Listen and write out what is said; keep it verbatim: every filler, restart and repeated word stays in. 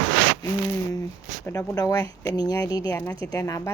อืมပတော့ပတော့ဝဲတနိညာဒီဒီနာချတဲ့နာဘ။